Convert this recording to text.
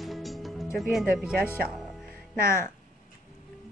就变得比较小了。那。